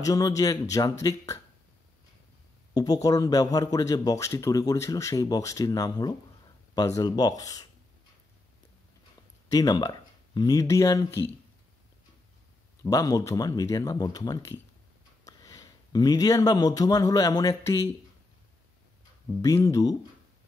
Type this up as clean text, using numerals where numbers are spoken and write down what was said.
জন্য যে এক যান্ত্রিক উপকরণ ব্যবহার করে যে বক্সটি তৈরি করেছিল সেই বক্সটির নাম হলো puzzle box. 3 number, median কি বা মধ্যমান? মিডিয়ান বা মধ্যমান কি? মিডিয়ান বা মধ্যমান হলো এমন একটি বিন্দু।